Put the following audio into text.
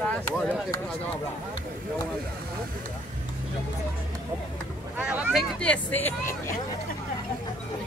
Olha, tem que dar um abraço. Ela tem que descer.